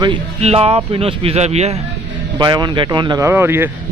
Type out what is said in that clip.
भाई ला पिनोस पिज़्ज़ा भी है, by one get one लगा हुआ है। और ये।